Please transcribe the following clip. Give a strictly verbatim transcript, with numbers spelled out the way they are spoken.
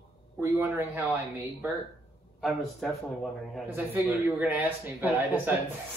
Were you wondering how I made Bert? I was definitely wondering how you made Because I figured Bert. you were going to ask me, but I decided to